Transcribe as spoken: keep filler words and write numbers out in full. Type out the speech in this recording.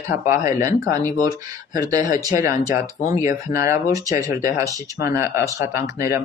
Հերթապահել են, քանի որ հրդեհը չէր անջատվում և հնարավոր չէր հրդեհաշիջման աշխատանքները։